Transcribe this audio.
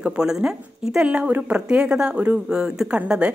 പോലെ തന്നെ ഇതെല്ലാം ഒരു പ്രത്യേകത ഒരു ഇത് കണ്ടത്.